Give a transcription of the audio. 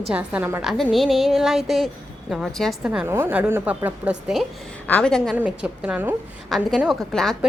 చేస్తానన్నమాట. అంటే నేను ఎలా అయితే చేస్తున్నానో నడుము నొప్పి అప్పుడప్పుడు వస్తే ఆ విధంగానే మీకు చెప్తున్నాను. అందుకని ఒక క్లాత్.